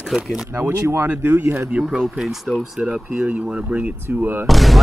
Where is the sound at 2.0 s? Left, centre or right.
Centre.